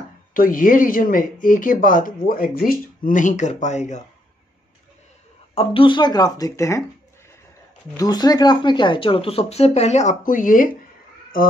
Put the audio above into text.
तो ये रीजन में ए के बाद वो एग्जिस्ट नहीं कर पाएगा। अब दूसरा ग्राफ देखते हैं। दूसरे ग्राफ में क्या है, चलो तो सबसे पहले आपको ये